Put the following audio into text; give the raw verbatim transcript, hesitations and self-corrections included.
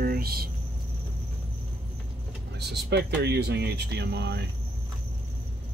I suspect they're using H D M I.